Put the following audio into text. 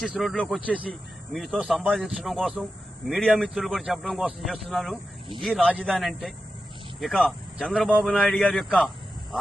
రోడ్లోకి వచ్చేసి మీతో సంపాదించడం కోసం, మీడియా మిత్రులు కూడా చెప్పడం కోసం చేస్తున్నాను. ఇది రాజధాని అంటే. ఇక చంద్రబాబు నాయుడు గారి యొక్క